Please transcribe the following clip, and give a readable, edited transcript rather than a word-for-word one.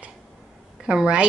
Come right